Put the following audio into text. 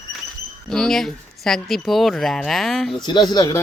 இங்கே சக்தி போடுறாரா? அந்த சில சில.